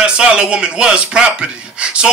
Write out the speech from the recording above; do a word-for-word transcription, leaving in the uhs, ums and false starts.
That's all a woman was, property. So.